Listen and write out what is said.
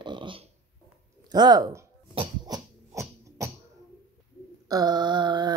Oh.